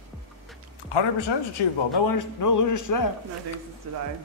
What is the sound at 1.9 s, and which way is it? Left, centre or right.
Speech, left.